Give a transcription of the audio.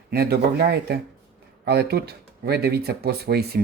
Не додаєте. Але тут ви дивіться по своїй сім'ї.